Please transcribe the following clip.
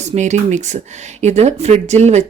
Rosemary mix ഇത് ഫ്രിഡ്ജിൽ.